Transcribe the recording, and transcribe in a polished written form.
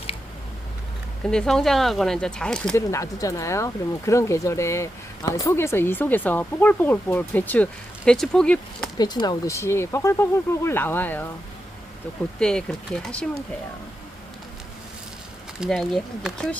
근데 성장하거나 이제 잘 그대로 놔두잖아요. 그러면 그런 계절에 속에서 이 속에서 뽀글뽀글뽀글 배추 포기 배추 나오듯이 뽀글뽀글뽀글 나와요. 또 그때 그렇게 하시면 돼요. 그냥 예쁘게 키우시면.